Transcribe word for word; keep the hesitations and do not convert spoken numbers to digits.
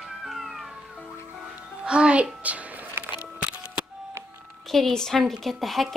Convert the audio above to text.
All right, kitties, time to get the heck